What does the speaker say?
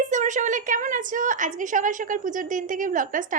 তোমরা সকলে কেমন আছো? আজকে সকাল সকাল পুজোর দিন থেকে ব্লগটা স্টার্ট।